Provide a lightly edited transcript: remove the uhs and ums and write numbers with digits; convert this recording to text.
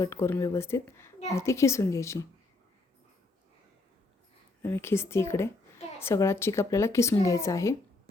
Cut करून व्यवस्थित आणि ती खिसून घ्यायची. मी खिसती इकडे, सगळा चीक आपल्याला खिसून घ्यायचा आहे.